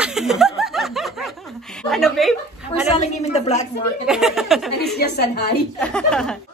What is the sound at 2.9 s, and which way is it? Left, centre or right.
Speech, centre.